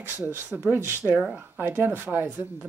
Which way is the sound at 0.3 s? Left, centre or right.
Right.